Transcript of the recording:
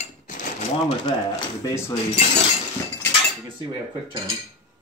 Along with that, we basically, you can see we have quick turn.